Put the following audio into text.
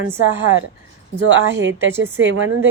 मांसाहार जो आहे त्याचे सेवन.